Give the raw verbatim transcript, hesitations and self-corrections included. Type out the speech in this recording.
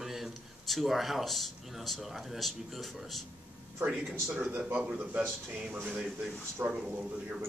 In to our house, you know, so I think that should be good for us. Trey, do you consider that Butler the best team? I mean, they, they've struggled a little bit here, but